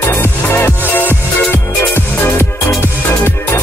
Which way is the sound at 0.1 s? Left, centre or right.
Left.